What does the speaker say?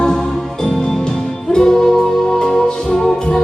Wróć.